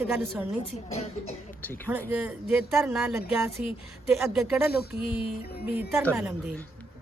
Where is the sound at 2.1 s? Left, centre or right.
Centre.